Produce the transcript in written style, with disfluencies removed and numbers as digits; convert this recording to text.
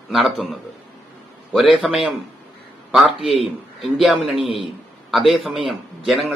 നടത്തുന്നത്. ഒരേ സമയം പാർട്ടിയെയും ഇന്ത്യ മുന്നണിയെയും അതേസമയം ജനങ്ങളെ.